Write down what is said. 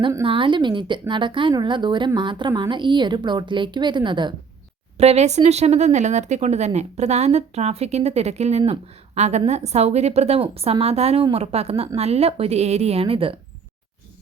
4 minute നടക്കാനുള്ള ദൂരം മാത്രമാണ് ഈ ഒരു പ്ലോട്ടിലേക്ക് വരുന്നത്. പ്രവേശനക്ഷമത നിലനിർത്തിക്കൊണ്ട് തന്നെ പ്രധാന ട്രാഫിക്കിന്റെ തിരക്കിൽ നിന്നും അകന്ന് സൗകര്യപ്രദവും സമാധാനവും ഉറപ്പാക്കുന്ന നല്ല ഒരു ഏരിയയാണിത്.